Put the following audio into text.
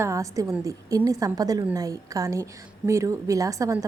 ఆస్తి ఉంది, ఇన్ని సంపదలున్నాయి. కానీ మీరు విలాసవంత.